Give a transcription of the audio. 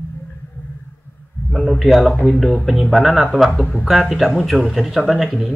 Menu dialog window penyimpanan atau waktu buka tidak muncul. Jadi contohnya gini,